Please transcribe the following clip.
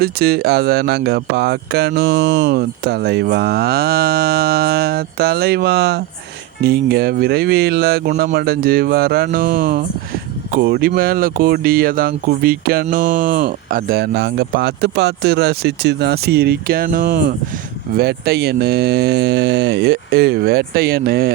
அதை நாங்கள் பார்க்கணும். தலைவா தலைவா, நீங்கள் விரைவில் குணமடைஞ்சு வரணும். கோடி மேலே கோடியை தான் குவிக்கணும். அதை நாங்கள் பார்த்து பார்த்து ரசித்து தான் சிரிக்கணும். வேட்டையனு ஏ ஏ வேட்டையனு.